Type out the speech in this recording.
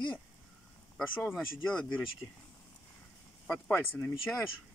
И пошел, значит, делать дырочки. Под пальцы намечаешь.